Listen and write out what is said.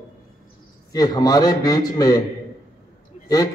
कि हमारे बीच में एक।